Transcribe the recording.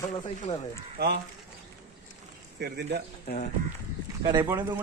സൈക്കിളല്ലേ? ആ ചെറുതിന്റെ കടയിൽ പോണത്.